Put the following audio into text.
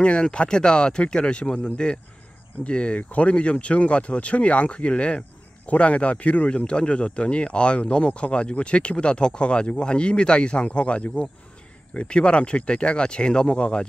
작년에는 밭에다 들깨를 심었는데 이제 거름이 좀 적은 것 같아서 처음이 안 크길래 고랑에다 비료를 좀 던져줬더니 아유 너무 커가지고 제 키보다 더 커가지고 한 2m 이상 커가지고 비바람 칠 때 깨가 제일 넘어가가지고.